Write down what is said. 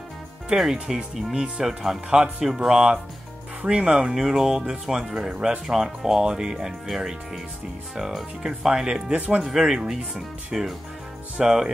Very tasty miso tonkatsu broth. Primo noodle. This one's very restaurant quality and very tasty. So if you can find it, this one's very recent too. So